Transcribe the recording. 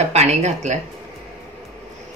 पाणी घातलंय.